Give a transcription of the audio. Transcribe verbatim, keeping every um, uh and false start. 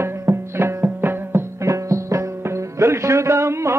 دل شدم.